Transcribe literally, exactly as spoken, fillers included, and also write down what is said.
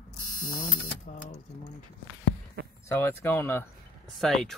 One files and one. So it's gonna say.